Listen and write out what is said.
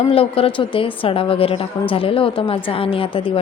लवकरच होते. सडा वगैरे टाकून झालेलं होतं माझं आणि आता दिवाळी.